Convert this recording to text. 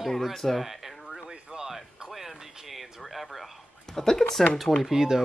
Dated, so. And really thought Clamdy Canes were ever. Oh I think it's 720p though.